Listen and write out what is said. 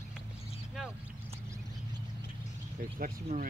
No. Okay, flex them around.